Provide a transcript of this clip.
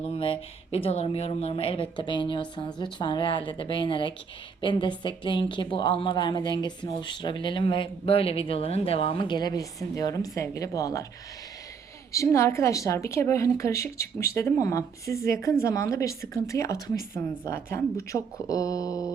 Olun ve videolarımı, yorumlarımı elbette beğeniyorsanız lütfen realde de beğenerek beni destekleyin ki bu alma verme dengesini oluşturabilelim ve böyle videoların devamı gelebilsin diyorum sevgili boğalar. Şimdi arkadaşlar bir kere böyle hani karışık çıkmış dedim ama siz yakın zamanda bir sıkıntıyı atmışsınız zaten. Bu çok